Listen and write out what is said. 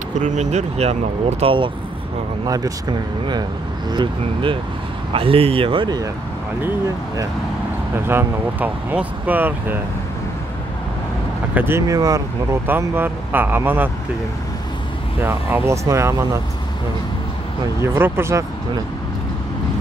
Көрермендер, иә, мына орталық набережканың міне жүретінде аллея бар, иә, аллея, иә, жанында орталық мост бар, иә, академия бар, Нұр Отан бар, Аманат деген, иә, областной Аманат, Европа жақ, міне.